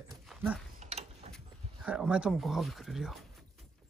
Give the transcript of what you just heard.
な。はい、お前ともご褒美くれるよ。